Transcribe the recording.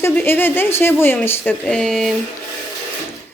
Bir eve de şey boyamıştık.